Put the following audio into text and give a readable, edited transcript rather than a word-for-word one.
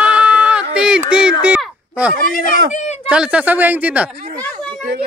3 3 3। चल चल सब एंग चिन्ह।